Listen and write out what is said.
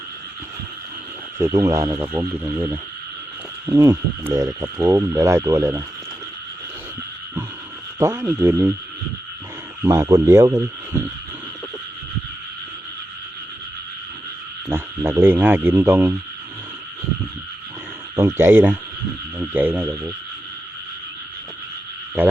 ใส่ถุงลานะครับผม พี่น้องเอ้ยนะ แลเลยครับผม ได้หลายตัวเลยนะ ป้านคืนนี้ มาคนเดียวครับนะ นักเลงหากินต้องใจนะ ต้องใจนะครับผม